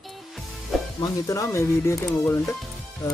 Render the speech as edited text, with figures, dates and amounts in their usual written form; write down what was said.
මං හිතනවා මේ වීඩියෝ එකෙන් ඔයගොල්ලන්ට.